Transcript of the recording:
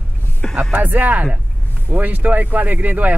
Rapaziada, hoje estou aí com a alegria do.